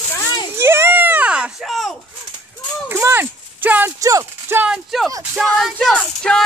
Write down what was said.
Yeah! Come on! John Joe! John Joe! John Joe! John.